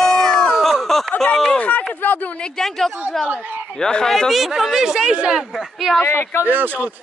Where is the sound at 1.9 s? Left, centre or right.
Left.